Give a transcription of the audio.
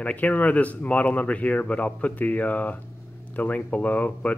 And I can't remember this model number here, but I'll put the link below. But